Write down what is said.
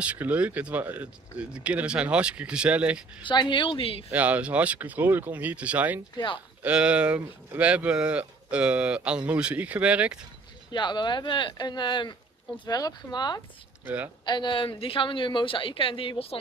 Hartstikke leuk. De kinderen zijn hartstikke gezellig. Zijn heel lief. Ja, het is hartstikke vrolijk om hier te zijn. Ja. We hebben aan een mozaïek gewerkt. Ja, we hebben een ontwerp gemaakt. Ja. En die gaan we nu in mozaïeken en die wordt dan